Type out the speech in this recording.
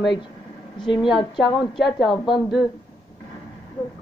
Mec, j'ai mis un 44 et un 22.